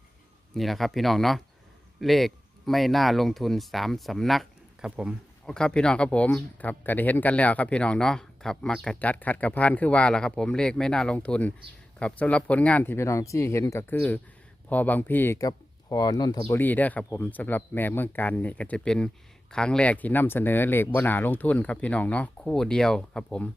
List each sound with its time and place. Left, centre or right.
0.5 s speech: centre